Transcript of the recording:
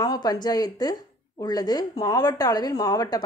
பஞ்சாயத்து உள்ளது. மாவட்ட அளவில் மாவட்ட.